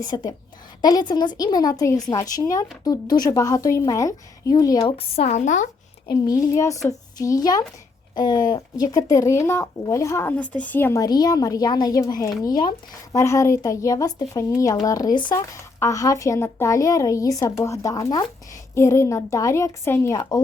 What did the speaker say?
10. Далі це в нас імена та їх значення. Тут дуже багато імен: Юлія, Оксана, Емілія, Софія, Єкатерина, Ольга, Анастасія, Марія, Мар'яна, Євгенія, Маргарита, Єва, Стефанія, Лариса, Агафія, Наталія, Раїса, Богдана, Ірина, Дар'я, Ксенія.